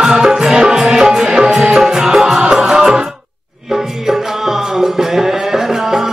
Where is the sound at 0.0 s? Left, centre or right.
Centre.